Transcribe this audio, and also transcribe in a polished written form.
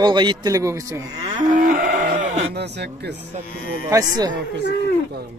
Qo'lga yettilik o'gizcha. Ondan 8. Qaysi?